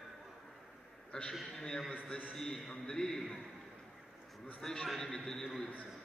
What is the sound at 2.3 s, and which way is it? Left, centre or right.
Speech, centre.